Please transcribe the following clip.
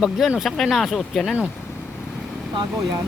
Bagyo, ano? Saan kayo nasuot yan, ano? Tago yan.